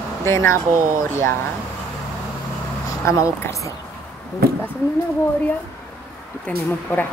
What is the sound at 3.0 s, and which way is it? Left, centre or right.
Speech, left.